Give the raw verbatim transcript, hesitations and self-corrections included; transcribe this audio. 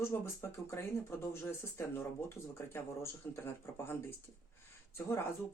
Служба безпеки України продовжує системну роботу з викриття ворожих інтернет-пропагандистів. Цього разу.